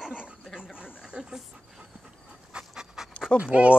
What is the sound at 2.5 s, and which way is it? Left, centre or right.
Pant, centre.